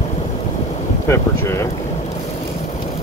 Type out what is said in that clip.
Pepper jack.